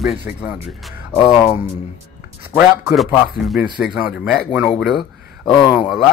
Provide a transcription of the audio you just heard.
Been 600. Scrap could have possibly been 600. Mac went over there. A lot.